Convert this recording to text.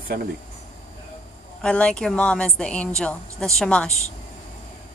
Family. I like your mom as the angel, the shamash.